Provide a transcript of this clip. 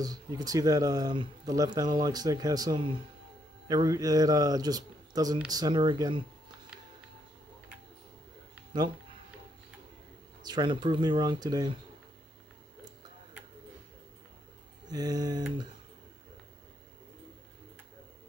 You can see that the left analog stick has some, it just doesn't center again. Nope. It's trying to prove me wrong today. And